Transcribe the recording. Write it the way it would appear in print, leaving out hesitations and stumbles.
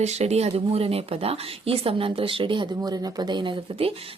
ಶ್ರೇಣಿ 13ನೇ ಪದ. ಈ ಸಮಾನಾಂತರ ಶ್ರೇಣಿ 13ನೇ ಪದ ಏನಾಗಿರ್ತೈತಿ?